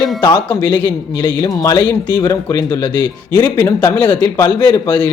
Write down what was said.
தாக்கம் விலகிய நிலையிலும் மழையின் தீவிரம் குறைந்துள்ளது. இருப்பினும் தமிழகத்தில் பல்வேறு பகுதிகளில்.